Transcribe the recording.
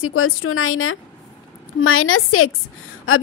Equals to 9 है। -6, अब।